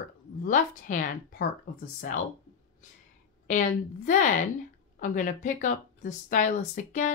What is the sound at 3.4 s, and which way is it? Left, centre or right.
Speech, left.